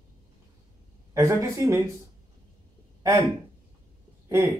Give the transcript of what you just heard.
Exactly C means N A.